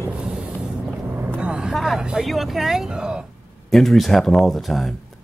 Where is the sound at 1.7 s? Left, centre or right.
Centre.